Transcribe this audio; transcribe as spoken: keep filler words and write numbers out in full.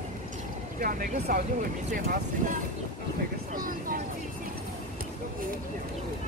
这样那个烧鸡会比这好吃一点，那个烧鸡。